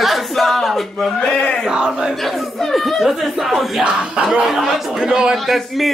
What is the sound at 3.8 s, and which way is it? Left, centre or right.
Speech, right.